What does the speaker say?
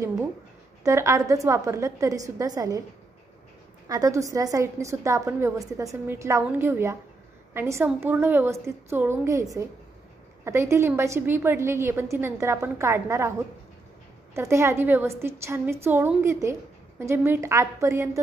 लिंबू, तर अर्धच वापरलं तरीसुद्धा चालेल. आता दुसऱ्या साईडने सुद्धा आपण व्यवस्थित असं मीठ लावून घेऊया आणि संपूर्ण व्यवस्थित चोळून घ्यायचे. आता इथे लिंबाची बी पडलेली आहे, पण ती नंतर आपण काढणार आहोत. तर ते हे आधी व्यवस्थित छान मी चोळून घेते, म्हणजे मीठ आतपर्यंत.